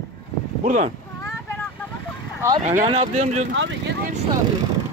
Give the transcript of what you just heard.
Buradan. Ha, ben atlamam. Abi Yani hani atlayalım diyordun. Abi gel en şu abi.